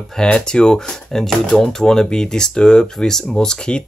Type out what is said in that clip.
Patio and you don't want to be disturbed with mosquitoes.